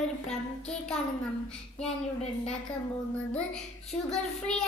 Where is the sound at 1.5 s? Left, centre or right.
Centre.